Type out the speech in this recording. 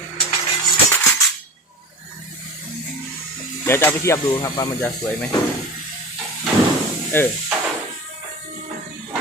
เดี๋ยวจะเอาไปเทียบดูครับว่ามันจะสวยไหม เออ